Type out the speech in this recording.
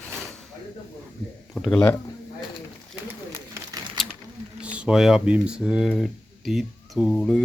பொட்டுக்கடலை, soya beans, tea தூள்.